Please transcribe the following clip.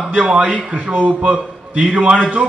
ആദ്യമായി കൃഷിവകുപ്പ് തീരുമാനിച്ചു.